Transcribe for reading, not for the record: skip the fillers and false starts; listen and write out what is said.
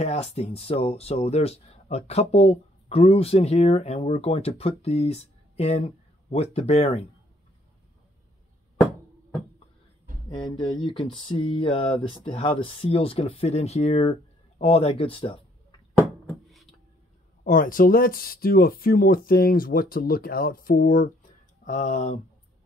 Casting. So there's a couple grooves in here, and we're going to put these in with the bearing. And you can see how the seal's going to fit in here, all that good stuff. All right, so let's do a few more things, what to look out for.